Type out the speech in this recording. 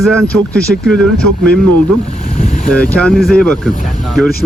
Çok teşekkür ediyorum. Çok memnun oldum. Kendinize iyi bakın. Görüşmek